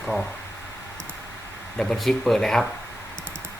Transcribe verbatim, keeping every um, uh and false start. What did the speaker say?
ก็ ดับเบิลคลิกเปิดเลยครับ